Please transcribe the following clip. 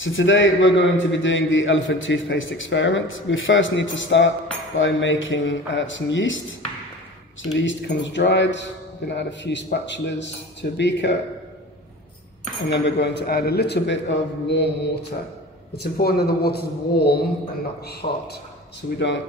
So today we're going to be doing the elephant toothpaste experiment. We first need to start by making some yeast. So the yeast comes dried. We're going to add a few spatulas to a beaker, and then we're going to add a little bit of warm water. It's important that the water's warm and not hot, so we don't